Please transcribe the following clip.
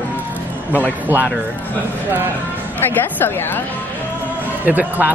But like flatter. Flat. I guess so, yeah. It's a classic.